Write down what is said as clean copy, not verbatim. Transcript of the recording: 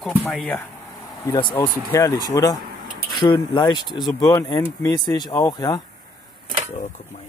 Guck mal hier, wie das aussieht. Herrlich, oder? Schön leicht, so Burn-End-mäßig auch, ja. So, guck mal.